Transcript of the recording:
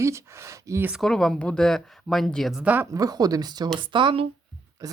І скоро вам буде мандець. Да? Виходимо з цього стану.